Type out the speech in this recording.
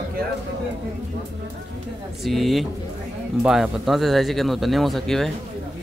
Sí. Vaya, pues entonces ahí sí que nos venimos aquí, ve.